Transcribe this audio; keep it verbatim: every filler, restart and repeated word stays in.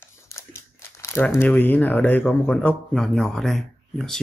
Các bạn lưu ý là ở đây có một con ốc nhỏ nhỏ đây, nhỏ xíu.